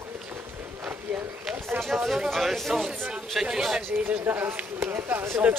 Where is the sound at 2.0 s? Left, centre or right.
Centre.